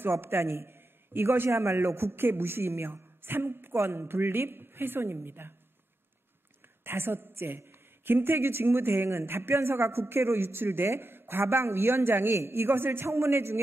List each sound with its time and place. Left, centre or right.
0.0 s speech: right
6.8 s speech: right